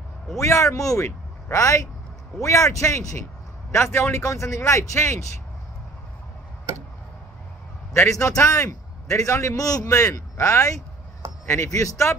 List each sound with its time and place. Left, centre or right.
0.4 s a man's voice: left
3.7 s speech: left
7.9 s a man's voice: left
9.7 s a man's voice: left